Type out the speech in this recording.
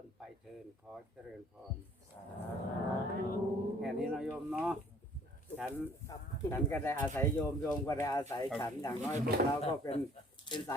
ไปเทินขอเจริญพร แค่นี้เนาะโยมเนาะ ฉันก็ได้อาศัยโยมโยมก็ได้อาศัยฉันอย่างน้อยพวกเราก็เป็นสาย